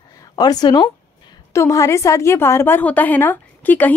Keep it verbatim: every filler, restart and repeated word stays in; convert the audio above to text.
और सुनो, तुम्हारे साथ ये बार बार होता है ना कि कहीं।